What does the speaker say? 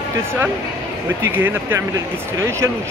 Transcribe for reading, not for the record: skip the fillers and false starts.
بتسأل، بتيجي هنا بتعمل registration.